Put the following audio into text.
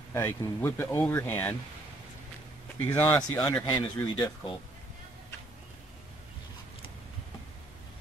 You can whip it overhand, because honestly underhand is really difficult.